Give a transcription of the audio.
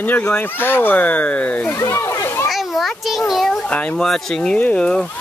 And you're going forward. I'm watching you. I'm watching you.